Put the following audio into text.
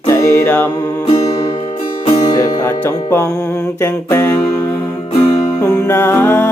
ใจดำ เสื้อขาดจองปองแจงแปง หนุ่มนา